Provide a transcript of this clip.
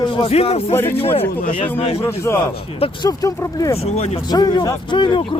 Він не все Паренечек только что ему угрожал. Так що в чому проблема? Що він його?